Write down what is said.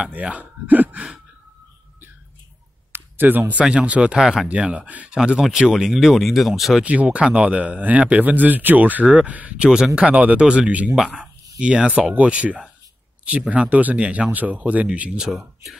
的呀。这种三厢车太罕见了，像这种90、60这种车，几乎看到的，人家99%看到的都是旅行版，一眼扫过去，基本上都是两厢车或者旅行车。